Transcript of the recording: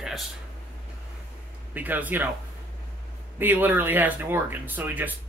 Test. Because, you know, he literally has no organs, so he just